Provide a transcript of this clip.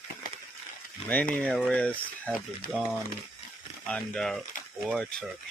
Many areas have gone under water.